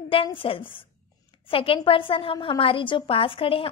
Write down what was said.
Themselves. Second person हम हमारी जो पास खड़े हैं।